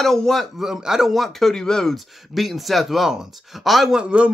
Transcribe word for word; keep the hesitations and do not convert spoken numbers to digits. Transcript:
I don't want I don't want Cody Rhodes beating Seth Rollins. I want Roman.